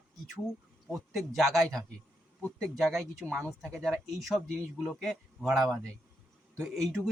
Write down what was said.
কিছু প্রত্যেক জায়গায় থাকে, প্রত্যেক জায়গায় কিছু মানুষ থাকে যারা এইসব জিনিসগুলোকে বাড়াবা দেয়। তো এইটুকুই।